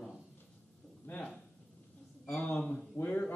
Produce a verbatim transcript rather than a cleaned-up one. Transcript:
Now, um, where